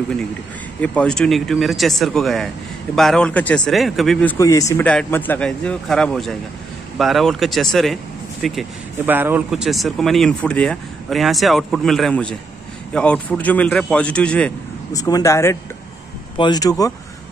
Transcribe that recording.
Negative. ये positive negative मेरा chaser को गया है। ये 12 वोल्ट का चेसर है, कभी भी उसको एसी में डायरेक्ट मत लगाइए, जो ख़राब हो जाएगा। 12 वोल्ट का चेसर है, ठीक है। ये 12 वोल्ट को चेसर को मैंने इनपुट दिया और यहाँ से आउटपुट मिल रहा है मुझे। ये आउटपुट जो मिल रहा है पॉजिटिव जो है उसको मैं डायरेक्ट पॉजिटिव को